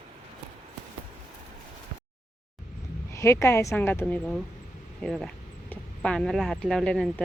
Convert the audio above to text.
हे काय आहे सांगा तुम्ही भाऊ. हे बघा, त्या पानाला हात लावल्यानंतर.